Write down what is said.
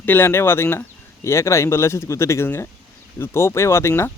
லேண்டே பார்த்தீங்கன்னா ஏக்கரா 50 லட்சத்துக்கு விற்றுட்டு இருக்குதுங்க. இது தோப்பே பார்த்தீங்கன்னா.